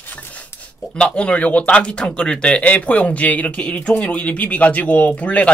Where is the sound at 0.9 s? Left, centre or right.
Centre.